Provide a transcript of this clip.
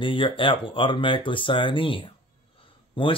Then your app will automatically sign in. Once